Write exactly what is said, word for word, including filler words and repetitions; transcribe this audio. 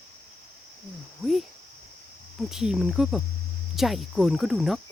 โอ้ยบางทีมันก็แบบใหญ่เกินก็ดูน่าก